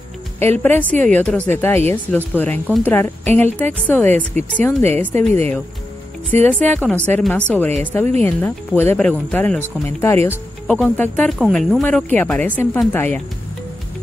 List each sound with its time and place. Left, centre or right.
0.4 s a woman's voice: centre